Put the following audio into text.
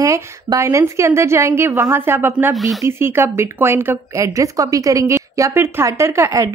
हैं। बाइनेंस के अंदर जाएंगे, वहां से आप अपना BTC का बिटकॉइन का एड्रेस कॉपी करेंगे या फिर थैटर का।